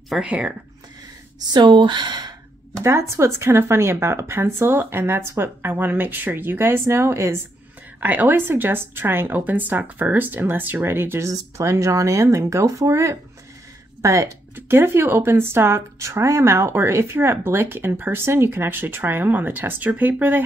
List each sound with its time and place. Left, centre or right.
0.2 s speech: centre
1.5 s speech: right
2.8 s speech: right
14.5 s speech: right